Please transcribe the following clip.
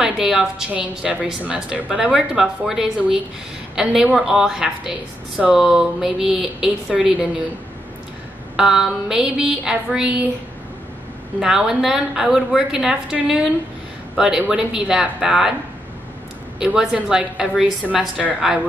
My day off changed every semester, but I worked about 4 days a week, and they were all half days, so maybe 8:30 to noon. Maybe every now and then I would work an afternoon, but it wouldn't be that bad. It wasn't like every semester I